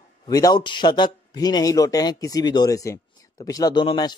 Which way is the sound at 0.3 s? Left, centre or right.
Centre.